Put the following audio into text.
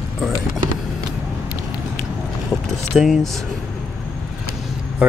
Alright. Hope this stays.